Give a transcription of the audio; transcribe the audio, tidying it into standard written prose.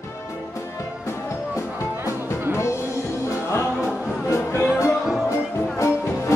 Roll out the barrel.